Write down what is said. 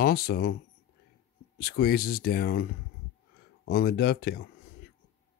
Also squeezes down on the dovetail.